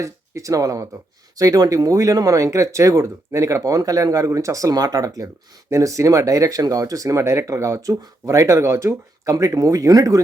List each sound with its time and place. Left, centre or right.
0.0 s speech: right
9.3 s speech: right